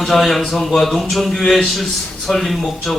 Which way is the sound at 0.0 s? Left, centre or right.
Centre.